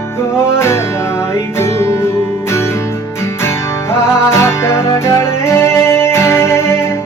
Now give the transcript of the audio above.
ಘೋರವಾಯಿತು. ಆ ಕರಗಳೇ.